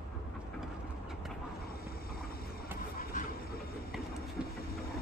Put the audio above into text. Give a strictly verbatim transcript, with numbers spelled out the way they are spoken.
(no speech)